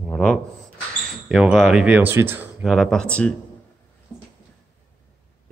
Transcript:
Voilà. Et on va arriver ensuite vers la partie.